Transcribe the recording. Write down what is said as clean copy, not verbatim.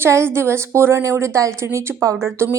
40 दिवस पुरण एवढी दालचिनीची पावडर तुम्ही.